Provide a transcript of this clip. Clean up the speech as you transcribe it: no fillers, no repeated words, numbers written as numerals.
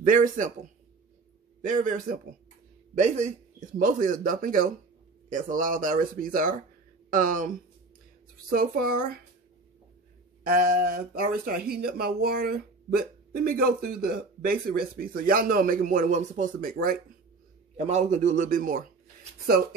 Very simple. Very, very simple. Basically, it's mostly a dump and go, as a lot of our recipes are. So far, I've already started heating up my water, but let me go through the basic recipe. So y'all know I'm making more than what I'm supposed to make, right? I'm always gonna do a little bit more. So